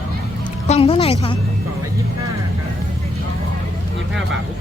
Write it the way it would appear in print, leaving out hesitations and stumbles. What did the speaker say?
กล่องเท่าไหร่คะ กล่องละ25ครับ25 บาท.